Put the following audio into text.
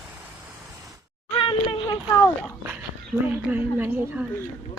ห้ามไม่ให้เข้าเหรอ ไม่ให้เข้า